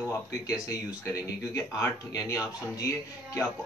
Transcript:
वो आपके कैसे यूज़ करेंगे, क्योंकि 8 यानी आप समझिए कि आपको।